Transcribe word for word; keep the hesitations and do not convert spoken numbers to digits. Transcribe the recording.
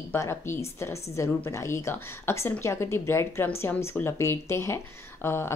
एक बार आप ये इस तरह से ज़रूर बनाइएगा। अक्सर हम क्या करते हैं, ब्रेड क्रम्ब से हम इसको लपेटते हैं।